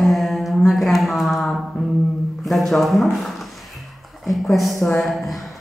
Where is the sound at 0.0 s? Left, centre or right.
Centre.